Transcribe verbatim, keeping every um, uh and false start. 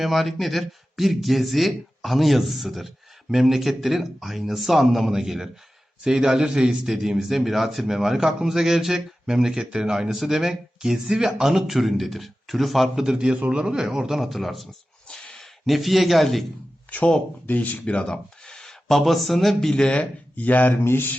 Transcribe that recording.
Memalik nedir? Bir gezi anı yazısıdır. Memleketlerin aynası anlamına gelir. Seydi Ali Reis dediğimizde Miratül Memalik aklımıza gelecek. Memleketlerin aynası demek gezi ve anı türündedir. Türü farklıdır diye sorular oluyor ya, oradan hatırlarsınız. Nefi'ye geldik. Çok değişik bir adam. Babasını bile yermiş.